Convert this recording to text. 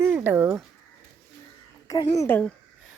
കണ്ടോ കണ്ടോ?